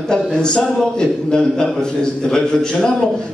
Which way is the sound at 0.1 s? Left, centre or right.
Centre.